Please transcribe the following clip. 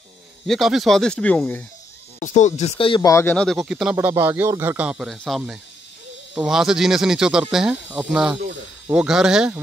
ये काफ़ी स्वादिष्ट भी होंगे। दोस्तों जिसका ये बाग है ना, देखो कितना बड़ा बाग है और घर कहाँ पर है सामने। तो वहाँ से जीने से नीचे उतरते हैं, अपना वो घर है।